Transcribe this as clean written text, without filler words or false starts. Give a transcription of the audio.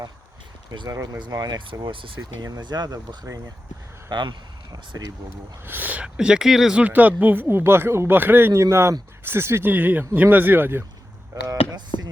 Міжнародних змаганнях це була Всесвітня гімназіада в Бахрейні. Там срібло було. Який результат був у Бахрейні на Всесвітній гімназіаді? На Всесвітній